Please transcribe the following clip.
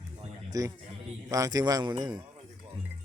จริง วางทิ้งว่างหมดนี่